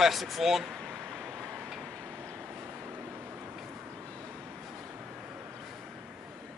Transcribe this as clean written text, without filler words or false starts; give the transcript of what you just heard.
Plastic phone.